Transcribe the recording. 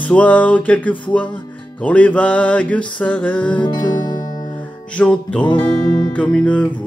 Soir, quelquefois, quand les vagues s'arrêtent, j'entends comme une voix.